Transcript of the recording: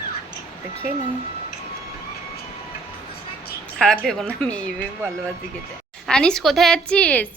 তো খেয়ে নিই, খারাপ ভেবো না, আমি এইভাবে ভালোবাসি খেতে। আনিস কোথায় যাচ্ছিস?